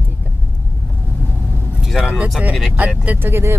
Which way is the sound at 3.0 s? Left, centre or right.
Right.